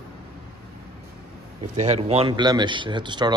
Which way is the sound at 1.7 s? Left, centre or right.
Right.